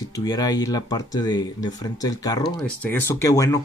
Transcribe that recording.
Si tuviera ahí la parte de frente del carro, eso qué bueno.